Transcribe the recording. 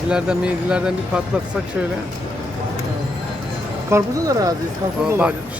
Yedilerden bir patlatsak şöyle. Karpuza da razıyız. Karpuz da Bak. olabilir.